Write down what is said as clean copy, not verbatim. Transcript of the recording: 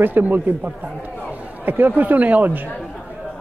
Questo è molto importante. Ecco, la questione è oggi.